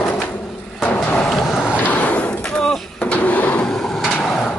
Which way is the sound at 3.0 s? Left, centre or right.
Left.